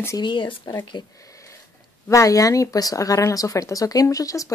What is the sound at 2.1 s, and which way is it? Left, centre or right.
Speech, left.